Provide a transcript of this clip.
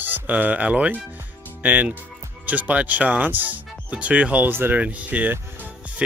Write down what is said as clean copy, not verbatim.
alloy, and just by chance, the two holes that are in here fit.